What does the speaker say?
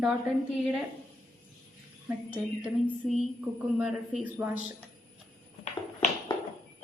Dot and കീയുടെ മറ്റേ vitamin C cucumber face wash.